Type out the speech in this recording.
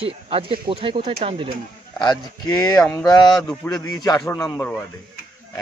আজকে কোথায় কোথায় ত্রাণ দিলেন? আজকে আমরা দুপুরে দিয়েছি 18 নম্বর ওয়ার্ডে।